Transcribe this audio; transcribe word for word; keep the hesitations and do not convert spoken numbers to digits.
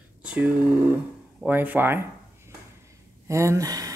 to Wi-Fi, and.